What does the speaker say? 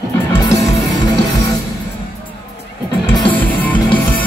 (no speech)